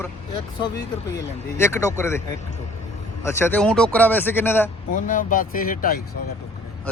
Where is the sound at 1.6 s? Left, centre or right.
Centre.